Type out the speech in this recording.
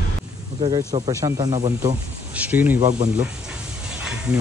Okay guys, so Prashant ಅಣ್ಣ ಬಂತು, ಶ್ರೀನು ಇವಾಗ ಬಂದ್ಲು. ನೀವು.